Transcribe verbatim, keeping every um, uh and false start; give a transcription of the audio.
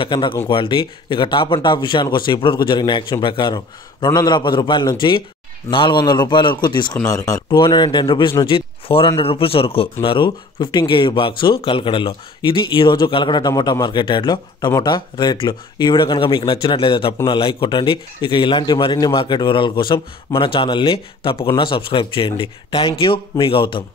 Second రకం quality. ఇక top and top విషయానికి వస్తే ఇప్పటివరకు జరిగిన యాక్షన్ ప్రకారం రెండు వందల పది రూపాయల నుంచి నాలుగు వందల రూపాయల వరకు తీసుకున్నారు. Two hundred and ten rupees నుంచి four hundred rupees వరకు ఉన్నారు fifteen KG box కలకడలో. ఇది ఈ రోజు కలకడ టమోటా మార్కెట్ యార్డ్లో టమోటా రేట్లు. ఈ వీడియో కనుక మీకు నచ్చినట్లయితే తప్పకుండా లైక్ కొట్టండి. ఇక ఇలాంటి మరిన్ని మార్కెట్ వివరాల కోసం మన ఛానల్ని తప్పకుండా సబ్స్క్రైబ్ చేయండి. Thank you. Me Gautam.